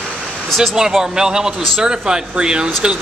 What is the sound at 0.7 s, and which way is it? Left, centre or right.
A man's voice, centre.